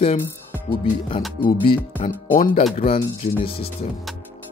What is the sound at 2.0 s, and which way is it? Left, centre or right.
Speech, left.